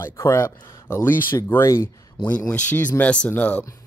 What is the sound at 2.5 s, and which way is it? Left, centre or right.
Speech, left.